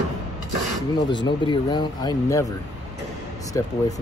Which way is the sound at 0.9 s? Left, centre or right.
Centre.